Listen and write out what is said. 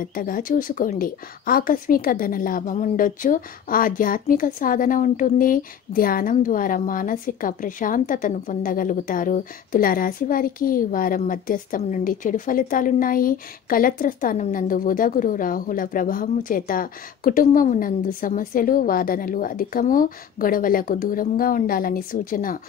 జాగ్రత్తగా చూసుకోండి. ఆకస్మిక ధన లాభం ఉండొచ్చు. ఆధ్యాత్మిక సాధన ఉంటుంది. ధ్యానం ద్వారా మానసిక ప్రశాంతతను పొందగలుగుతారు. తులారాశి వారికి ఈ వారం మధ్యస్థం నుండి చెడు ఫలితాలున్నాయి. కలత్ర స్థానం నందు బుధ గురు రాహుల ప్రభావం చేత కుటుంబమునందు సమస్యలు, వాదనలు అధికము. గొడవలకు దూరంగా ఉండాలని సూచన.